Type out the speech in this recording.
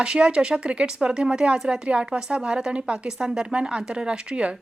आशिया चषक क्रिकेट स्पर्धेमध्ये आज रात्री 8 वाजता भारत आणि पाकिस्तान दरम्यान आंतरराष्ट्रीय.